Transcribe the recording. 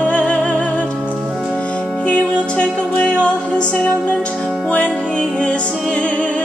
He will take away all his ailment when he is ill.